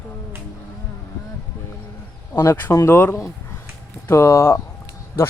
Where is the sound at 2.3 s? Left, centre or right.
Left.